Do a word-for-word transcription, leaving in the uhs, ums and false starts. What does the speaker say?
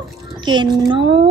que no.